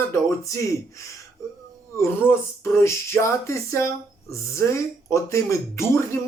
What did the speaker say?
Оці розпрощатися з отими дурнями.